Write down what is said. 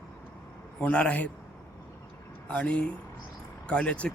होणार आहेत आणि काल्याचं.